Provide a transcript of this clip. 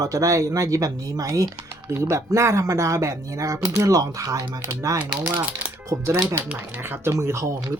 เราจะได้หน้ายิ้มแบบนี้ไหม หรือแบบหน้าธรรมดาแบบนี้นะครับ เพื่อนๆลองทายมากันได้เนาะว่าผมจะได้แบบไหนนะครับ จะมือทองหรือ